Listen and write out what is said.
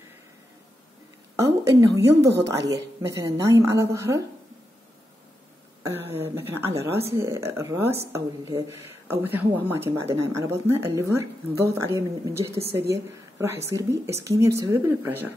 أو انه ينضغط عليه، مثلا نايم على ظهره، مثلا على الراس أو مثلا هو هماتين بعده نايم على بطنه، ال liver ينضغط عليه من جهة السديه، راح يصير به ischemia بسبب ال pressure.